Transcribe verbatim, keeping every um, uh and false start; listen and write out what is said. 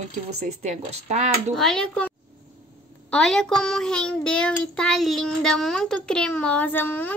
Que vocês tenham gostado. Olha como, olha como rendeu e tá linda, muito cremosa, muito.